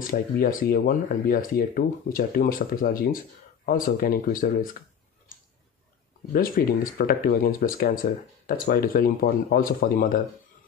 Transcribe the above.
Like BRCA1 and BRCA2, which are tumor suppressor genes, also can increase the risk. Breastfeeding is protective against breast cancer. That's why it is very important also for the mother.